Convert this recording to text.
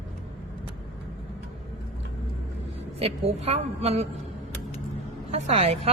เสร็จปุ๊บถ้าสายเข้า